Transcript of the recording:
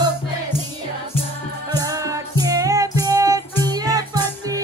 के बेटी।